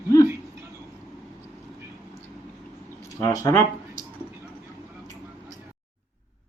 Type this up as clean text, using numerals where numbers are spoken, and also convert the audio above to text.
Kasarap.